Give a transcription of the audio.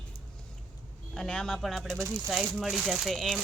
અને આમાં પણ આપણે બધી સાઇઝ મળી જશે, એમ.